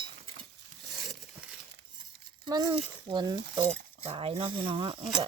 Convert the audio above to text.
มันฝนตกหลายเนาะพี่น้องเนาะมันก็